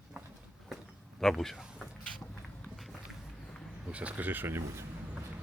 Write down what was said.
Да, Буся? Буся, скажи что-нибудь.